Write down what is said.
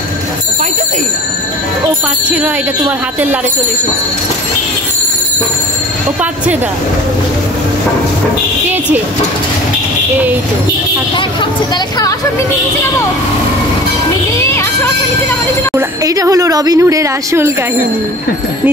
পাইতেছেই না। ও পাচ্ছে না, এটা তোমার হাতের লাড়ে চলে এসেছে। ও পাচ্ছে না, পেয়েছে, এই তো। হ্যাঁ খাচ্ছে, তাহলে খাও। আসো মিনি, নিচে নামো। মিনি আসো আসো, নিচে নামো, নিচে নামো। এইটা হলো রবিনহুডের আসল কাহিনী।